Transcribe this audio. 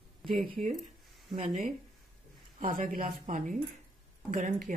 देखिए, मैंने आधा गिलास पानी गर्म किया।